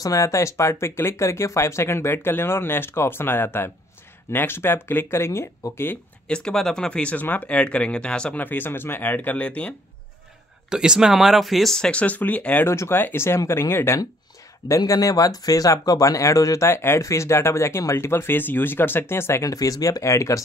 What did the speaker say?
आ जाता है। इस पार्ट पे क्लिक करके 5 सेकंड वेट कर लेना और नेक्स्ट का ऑप्शन आ जाता है। नेक्स्ट पे आप क्लिक करेंगे, ओके। इसके बाद अपना फेस इसमें आप ऐड करेंगे, तो यहाँ से अपना फेस हम इसमें ऐड कर लेते हैं। तो इसमें हमारा face successfully add हो चुका है। इसे हम करेंगे डन। डन करने के बाद फेस आपका 1 ऐड हो जाता है। Add face data पर जाके multiple face use कर सकते हैं, सेकंड फेस भी आप ऐड कर सकते हैं।